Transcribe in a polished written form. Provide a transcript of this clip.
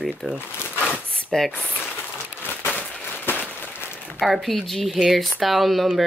Read the specs. RPG hairstyle number.